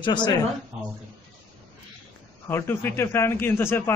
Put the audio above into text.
వస్తాయి. Okay. How to fit a ఫ్యాన్కి ఇంతసేపు.